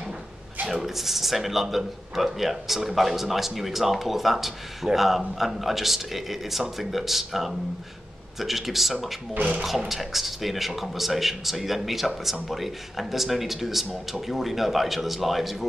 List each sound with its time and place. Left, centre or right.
0.7 s a man's voice: centre
9.3 s speech: right
9.6 s a man's voice: centre